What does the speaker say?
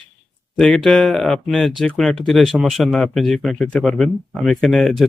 তো এটা আপনি যে কোনো একটা দিলে সমস্যা না, আপনি যে কোনো একটা দিতে পারবেন। আমি এখানে যে